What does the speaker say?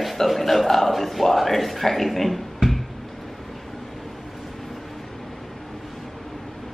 Soaking up all this water, it's crazy.